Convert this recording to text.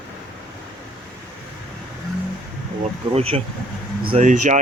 От, коротше, заїжджаємо.